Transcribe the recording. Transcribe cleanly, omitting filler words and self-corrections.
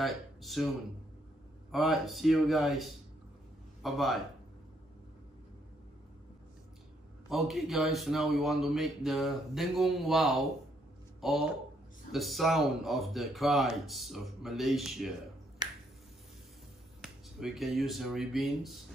Soon. Alright, see you guys. Bye bye. Okay guys, so now we want to make the Dengung Wau, or the sound of the kites of Malaysia. So we can use the ribbons.